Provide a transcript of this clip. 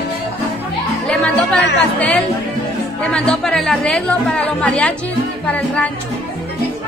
Le mandó para el pastel, le mandó para el arreglo, para los mariachis y para el rancho.